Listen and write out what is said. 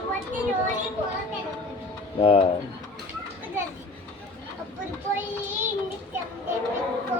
అప్పుడు పోయి ఇంజక్షన్.